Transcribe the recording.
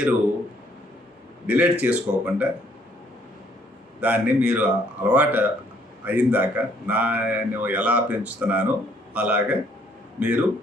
మీరు డిలీట్ చేసుకోకుండా దాన్ని మీరు అలవాటు అయిందాక నేను ఎలా పెంచుతున్నానో అలాగే మీరు.